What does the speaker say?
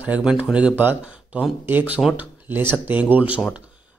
Fragment होने के बाद तो हम एक शॉट ले सकते हैं, गोल शॉट।